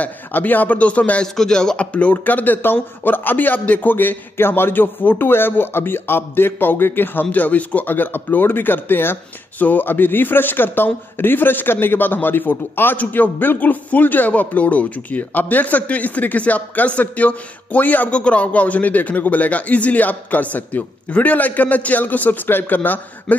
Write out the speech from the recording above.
अभी यहाँ पर दोस्तों मैं इसको जो है वो अपलोड कर देता हूँ और अभी आप देखोगे कि हमारी जो फोटो है वो अभी आप देख पाओगे कि हम जो है इसको अगर अपलोड भी करते हैं। सो अभी रिफ्रेश करता हूँ, रिफ्रेश करने के बाद हमारी फोटो आ चुकी है और बिल्कुल फुल जो है वो अपलोड हो चुकी है। आप देख सकते हो इस तरीके से आप कर सकते हो, कोई आपको क्रॉप का ऑप्शन नहीं देखने को मिलेगा, इजीली आप कर सकते हो। वीडियो लाइक करना, चैनल को सब्सक्राइब करना।